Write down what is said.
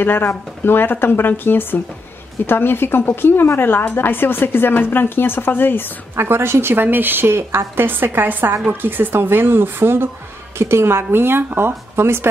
Ela não era tão branquinha assim. Então a minha fica um pouquinho amarelada. Aí se você quiser mais branquinha, é só fazer isso. Agora a gente vai mexer até secar essa água aqui que vocês estão vendo no fundo, que tem uma aguinha, ó. Vamos esperar.